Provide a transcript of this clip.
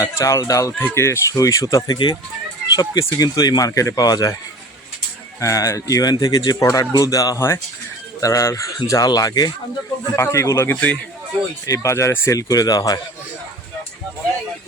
চাল ডাল থেকে সুই সুতা থেকে সব কিছু কিন্তু এই মার্কেটে পাওয়া যায়। ইউএন থেকে যে প্রোডাক্টগুলো দেওয়া হয়, তারা যা লাগে বাকিগুলো কিন্তু এই বাজারে সেল করে দেওয়া হয়।